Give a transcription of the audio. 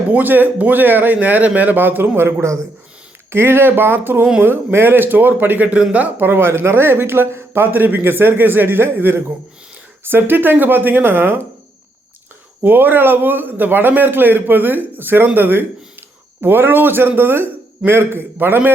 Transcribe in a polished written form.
பூஜை அறை நேர மேலே பாத்ரூம் வரக்கூடாது. கீழே பாத்ரூமு மேலே ஸ்டோர் படிக்கட்டு இருந்தால் பரவாயில்லை. நிறைய வீட்டில் பார்த்துருப்பீங்க, சேர்க்கேஸ் அடியில் இது இருக்கும். செப்டி டேங்க் பார்த்தீங்கன்னா ஓரளவு இந்த வடமேற்கில் இருப்பது சிறந்தது. ஓரளவு சிறந்தது மேற்கு.